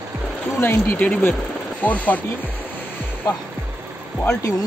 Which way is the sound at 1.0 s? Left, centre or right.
Left.